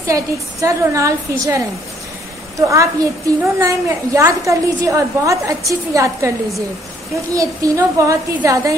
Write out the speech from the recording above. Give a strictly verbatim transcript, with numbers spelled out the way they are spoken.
Statistics sir Ronald Fisher हैं। तो आप ये तीनों नाम याद कर लीजिए और बहुत अच्छे से याद कर लीजिए, क्योंकि ये तीनों बहुत ही ज़्यादा।